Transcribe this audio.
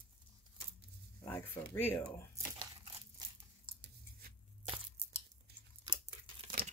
Like, for real.